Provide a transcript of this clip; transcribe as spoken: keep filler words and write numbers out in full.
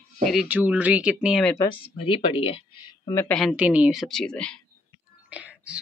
मेरी ज्वेलरी कितनी है मेरे पास, भरी पड़ी है, मैं पहनती नहीं हूँ सब चीज़ें।